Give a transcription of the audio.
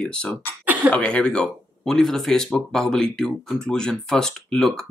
So, okay, here we go. Only for the Facebook, Baahubali 2 conclusion first look.